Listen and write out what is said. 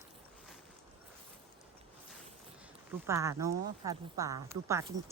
ดูป่าเนาะค่ะดูป่าดูป่าจ